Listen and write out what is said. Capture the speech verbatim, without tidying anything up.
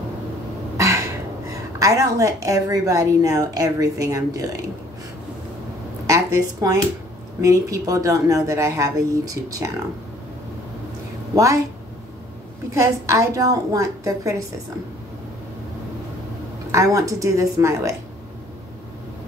I don't let everybody know everything I'm doing. At this point, many people don't know that I have a YouTube channel. Why? Because I don't want their criticism. I want to do this my way.